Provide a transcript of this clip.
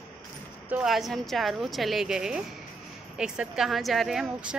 तो आज हम चारों चले गए एक साथ। कहाँ जा रहे हैं मोक्षा?